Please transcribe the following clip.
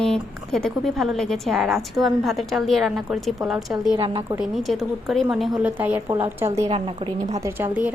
খেতে খুবই ভালো লেগেছে। আর আজকেও আমি ভাতের চাল দিয়ে রান্না করেছি, পোলাওর চাল দিয়ে রান্না করিনি। যেহেতু হুট করেই মনে হলো তাই আর পোলাওর চাল দিয়ে রান্না করিনি, ভাতের চাল দিয়ে।